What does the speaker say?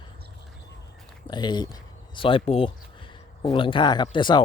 ไอ้ซอยปู มุงหลังคาครับแต่เช้า